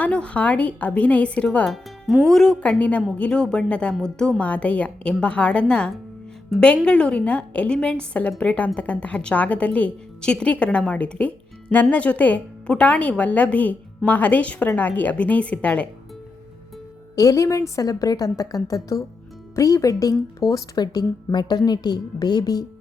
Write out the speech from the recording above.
ನಾನು ಹಾಡಿ ಅಭಿನಯಿಸಿರುವ ಮೂರು ಕಣ್ಣಿನ ಮುಗಿಲು ಬಣ್ಣದ ಮುದ್ದು ಮಾದಯ್ಯ ಎಂಬ ಹಾಡನ್ನು ಬೆಂಗಳೂರಿನ ಎಲಿಮೆಂಟ್ ಸೆಲೆಬ್ರೇಟ್ ಅಂತಕ್ಕಂತಹ ಜಾಗದಲ್ಲಿ ಚಿತ್ರೀಕರಣ ಮಾಡಿದ್ವಿ. ನನ್ನ ಜೊತೆ ಪುಟಾಣಿ ವಲ್ಲಭಿ ಮಹದೇಶ್ವರನಾಗಿ ಅಭಿನಯಿಸಿದ್ದಾಳೆ. ಎಲಿಮೆಂಟ್ ಸೆಲೆಬ್ರೇಟ್ ಅಂತಕ್ಕಂಥದ್ದು pre wedding, post wedding, maternity, baby.